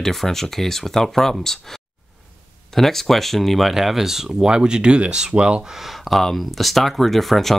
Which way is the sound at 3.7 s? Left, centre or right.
Centre.